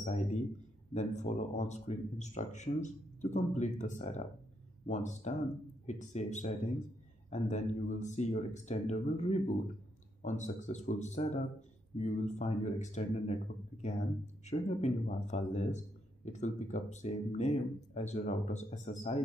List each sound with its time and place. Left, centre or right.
0.0 s speech: left